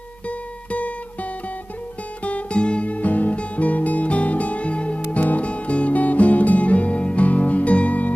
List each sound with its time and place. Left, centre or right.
0.7 s music: left
2.2 s guitar: left